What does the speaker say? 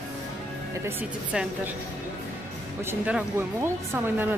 Это Сити-центр. Очень дорогой мол, самый, наверное,